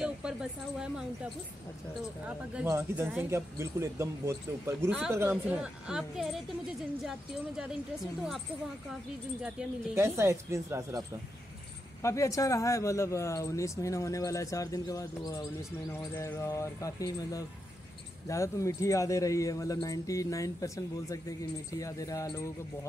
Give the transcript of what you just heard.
ऊपर बसा हुआ है माउंट आबू। अच्छा, तो आप अगर वहाँ की जनसंख्या बिल्कुल एकदम बहुत ऊपर। गुरु शिखर का नाम सुना है? आप कह रहे थे मुझे जनजातियों में ज्यादा इंटरेस्ट है, तो आपको वहाँ काफी जनजातियाँ मिलेंगी। कैसा एक्सपीरियंस रहा सर आपका? काफ़ी अच्छा रहा है, मतलब 19 महीना होने वाला है, 4 दिन के बाद वो 19 महीना हो जाएगा। और काफ़ी मतलब ज़्यादा तो मीठी यादें रही है, मतलब 99% बोल सकते हैं कि मीठी यादें रहा। लोगों को बहुत।